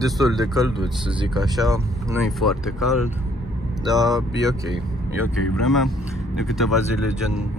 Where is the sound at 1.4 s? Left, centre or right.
Centre.